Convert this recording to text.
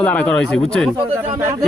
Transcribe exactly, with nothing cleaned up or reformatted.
দাঁড়া করা হয়েছে, বুঝছেন?